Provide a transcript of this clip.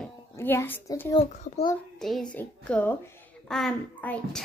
Yesterday or a couple of days ago, I